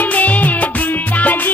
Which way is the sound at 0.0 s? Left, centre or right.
Left.